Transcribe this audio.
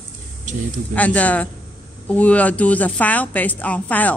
这些都不用 And we will do the file based on file.